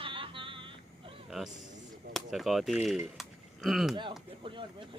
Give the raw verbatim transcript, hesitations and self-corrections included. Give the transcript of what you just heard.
อ่ะ สกอร์ที่